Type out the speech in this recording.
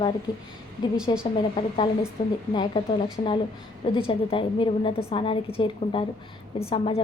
వారికి ఇది విశేషమైన ఫలితాలను ఇస్తుంది. నాయకత్వ లక్షణాలు వృద్ధి చెందుతాయి. మీరు ఉన్నత స్థానానికి చేరుకుంటారు. మీరు సమాజ.